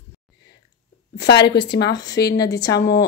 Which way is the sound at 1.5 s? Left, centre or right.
Left.